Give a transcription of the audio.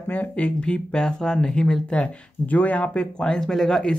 में एक भी पैसा नहीं मिलता है। जो यहाँ पे कॉइन्स मिलेगा इस।